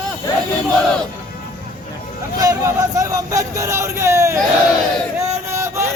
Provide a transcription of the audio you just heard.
Doctor Baba Saheb Ambedkar ಅವ್ರಿಗೆ.